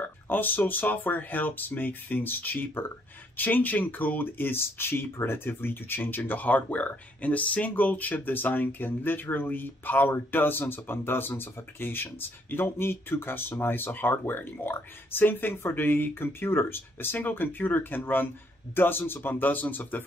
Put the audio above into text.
Also, software helps make things cheaper. Changing code is cheap relatively to changing the hardware, and a single chip design can literally power dozens upon dozens of applications. You don't need to customize the hardware anymore. Same thing for the computers. A single computer can run dozens upon dozens of different